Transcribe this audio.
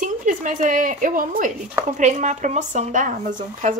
Simples, mas eu amo ele. Comprei numa promoção da Amazon, caso